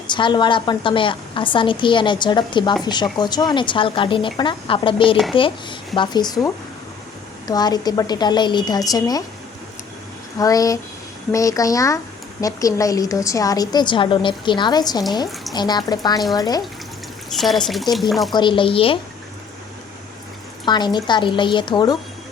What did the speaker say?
છાલવાળા પણ તમે આસાનીથી અને ઝડપથી બાફી શકો છો અને છાલ કાઢીને પણ આપણે બે રીતે બાફીશું. તો આ રીતે બટેટા લઈ લીધા છે મેં. હવે મેં એક અહીંયા નેપકિન લઈ લીધો છે. આ રીતે જાડો નેપકિન આવે છે ને, એને આપણે પાણી વડે સરસ રીતે ભીનો કરી લઈએ, પાણી નિતારી લઈએ થોડુંક.